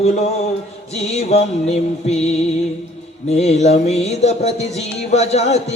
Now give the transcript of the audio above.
జీవం నింపి నేల మీద ప్రతి జీవజాతి.